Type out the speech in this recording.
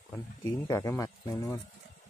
Quấn kín cả cái mặt này luôn.